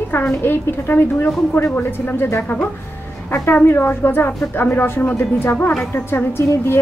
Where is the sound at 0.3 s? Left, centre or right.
Left.